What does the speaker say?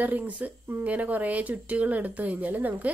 Rings ഇങ്ങനെ കുറേ ചുറ്റുകൾ എടുത്തു കഴിഞ്ഞാൽ നമുക്ക്.